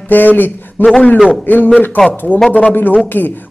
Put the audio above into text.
ثالث، نقول له الملقط ومضرب الهوكي.